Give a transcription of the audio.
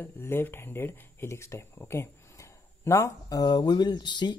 Left-handed helix type. Okay, now we will see.